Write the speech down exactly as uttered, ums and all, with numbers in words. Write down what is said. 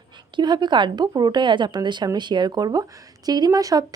কীভাবে কাটবো পুরোটাই আজ আপনাদের সামনে শেয়ার করব। চিংড়ি মাছ সব।